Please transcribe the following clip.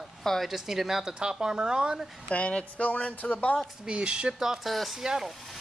I just need to mount the top armor on, and it's going into the box to be shipped off to Seattle.